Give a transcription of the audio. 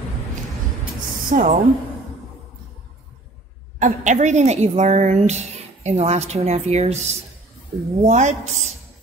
So, of everything that you've learned in the last 2.5 years, what